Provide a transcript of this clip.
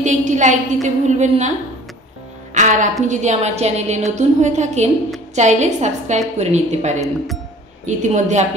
একটি লাইক দিতে ভুলবেন না। আর আপনি যদি আমার চ্যানেলে নতুন হয়ে থাকেন, চাইলে সাবস্ক্রাইব করে নিতে পারেন। ইতিমধ্যে আপনি